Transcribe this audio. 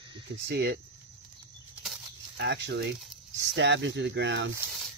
You can see it. It's actually stabbed into the ground.